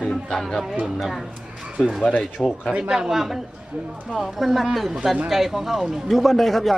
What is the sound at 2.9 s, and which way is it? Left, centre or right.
A man's voice, centre.